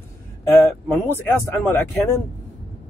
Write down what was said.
Man muss erst einmal erkennen,